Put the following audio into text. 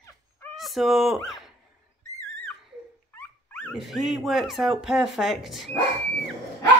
So if he works out perfect,